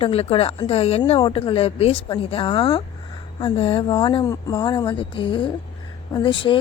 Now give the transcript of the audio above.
ஓட்டங்களை கூட, அந்த எண்ண ஓட்டங்களை பேஸ் பண்ணி தான் அந்த வானம் வந்துட்டு வந்து.